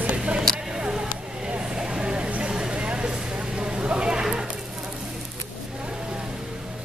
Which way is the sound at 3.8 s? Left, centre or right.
Right.